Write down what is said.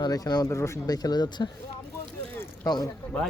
আর এখানে আমাদের রশিদ ভাই খেলে যাচ্ছে।